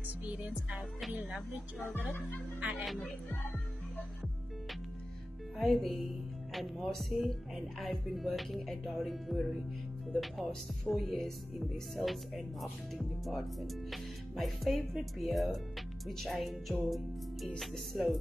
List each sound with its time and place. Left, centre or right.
0.2 s speech: right
2.7 s speech: centre
5.6 s speech: centre